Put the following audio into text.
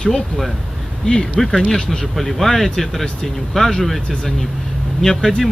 Теплое, и вы, конечно же, поливаете это растение, ухаживаете за ним. Необходимо.